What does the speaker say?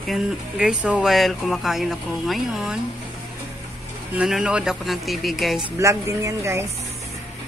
Yan guys, so while kumakain ako ngayon, nanonood ako ng TV, guys. Vlog din yan, guys.